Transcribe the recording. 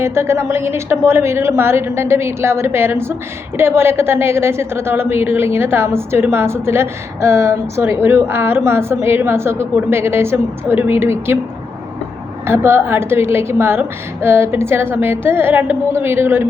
സമയത്തൊക്കെ നമ്മളിങ്ങനെ ഇഷ്ടം പോലെ വീടുകൾ മാറിയിട്ടുണ്ട്. എന്റെ വീട്ടിൽ അവർ പേരൻസും ഇതേപോലെയൊക്കെ തന്നെ ഏകദേശം ഇത്രത്തോളം വീടുകളിങ്ങനെ താമസിച്ച് ഒരു മാസത്തിൽ, സോറി, ഒരു 6 മാസം 7 മാസമൊക്കെ കൂടുമ്പോൾ ഏകദേശം ഒരു വീട് വിൽക്കും. അപ്പോൾ അടുത്ത വീട്ടിലേക്ക് മാറും. പിന്നെ ചില സമയത്ത് 2-3 വീടുകൾ.